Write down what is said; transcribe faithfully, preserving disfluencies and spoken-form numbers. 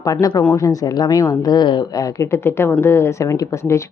பண்ண ப்ரொமோஷன்ஸ் எல்லாமே வந்து கிட்டத்தட்ட வந்து செவன்ட்டி பர்சன்டேஜ்.